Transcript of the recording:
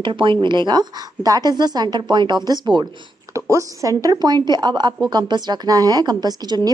Point मिलेगा, that is the centre point of this board. तो उस सेंटर point पे अब आपको कंपास रखना है, कंपास की जो निब।